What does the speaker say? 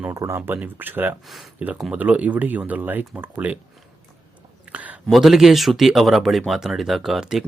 ನೋಡೋಣ ಬನ್ನಿ ವೀಕ್ಷಕರೇ. ಇದಕ್ಕೂ ಮೊದಲು ಈ ವಿಡಿಯೋಗೆ ಒಂದು ಲೈಕ್ ಮಾಡ್ಕೊಳ್ಳಿ. ಮೊದಲಿಗೆ ಶ್ರುತಿ ಅವರ ಬಳಿ ಮಾತನಾಡಿದ ಕಾರ್ತಿಕ್.